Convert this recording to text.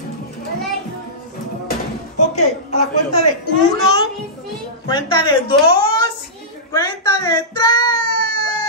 Ok, a la cuenta de 1, cuenta de 2, cuenta de 3.